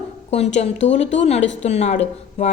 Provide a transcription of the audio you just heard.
కొంచెం తూలుతూ నడుస్తున్నాడు.